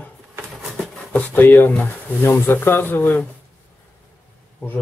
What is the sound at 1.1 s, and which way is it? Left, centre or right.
Speech, left.